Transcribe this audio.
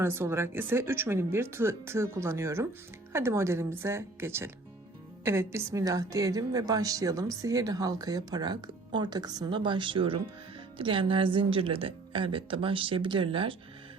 Numarası olarak ise 3 milim bir tığ kullanıyorum. Hadi modelimize geçelim. Evet, bismillah diyelim ve başlayalım. Sihirli halka yaparak orta kısımda başlıyorum. Dileyenler zincirle de elbette başlayabilirler.